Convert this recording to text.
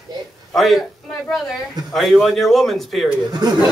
Are you my brother? Are you on your woman's period?